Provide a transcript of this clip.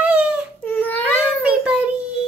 Hi, everybody.